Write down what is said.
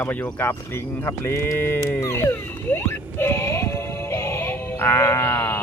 มาอยู่กับลิงครับลิง อ้า